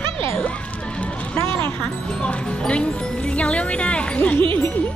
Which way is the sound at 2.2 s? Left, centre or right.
Left.